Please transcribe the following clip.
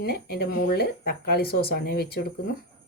പിന്നെ അതിന്റെ മുകളിൽ തക്കാളി സോസാണ് വെച്ച് കൊടുക്കുന്നത്.